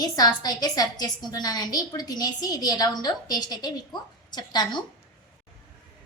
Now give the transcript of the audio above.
సాస్తో అయితే సర్వ్ చేసుకుంటున్నానండి. ఇప్పుడు తినేసి ఇది ఎలా ఉందో టేస్ట్ అయితే మీకు చెప్తాను.